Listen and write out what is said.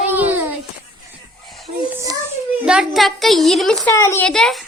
4 dakika 20 saniyede.